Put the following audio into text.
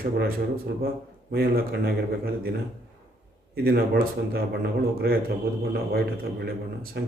ವೃಷಭ ರಾಶಿಯವರು ಸ್ವಲ್ಪ ಮೈಯೆಲ್ಲ ಕಣ್ಣಾಗಿರಬೇಕಾದ ದಿನ. ಈ ದಿನ ಬಳಸುವಂತಹ ಬಣ್ಣಗಳು ಗ್ರೇ ಅಥವಾ ಬೂದು ಬಣ್ಣ, ವೈಟ್ ಅಥವಾ ಬಿಳಿ ಬಣ್ಣ. ಸಂಖ್ಯೆ.